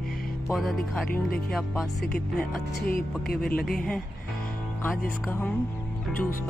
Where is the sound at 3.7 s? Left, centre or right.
Centre.